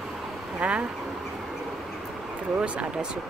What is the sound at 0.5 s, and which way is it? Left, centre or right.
Speech, centre.